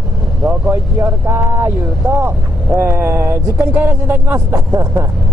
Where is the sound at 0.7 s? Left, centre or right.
Right.